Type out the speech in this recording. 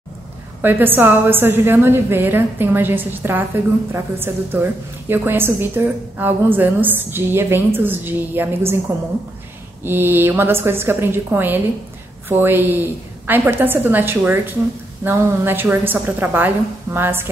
Oi pessoal, eu sou a Juliana Oliveira, tenho uma agência de tráfego, Tráfego Sedutor, e eu conheço o Vitor há alguns anos de eventos, de amigos em comum, e uma das coisas que eu aprendi com ele foi a importância do networking, não networking só para o trabalho, mas que